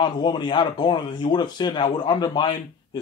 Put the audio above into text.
Woman he had a boner, then he would have said that would undermine his